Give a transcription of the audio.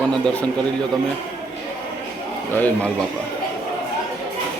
દર્શન કરી લ્યો તમે. જય માલ બાપા.